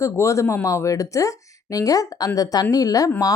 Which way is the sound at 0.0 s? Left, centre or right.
Left.